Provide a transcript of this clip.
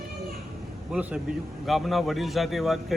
બોલો સાહેબ, બીજું? ગામના વડીલ સાથે વાત કરી.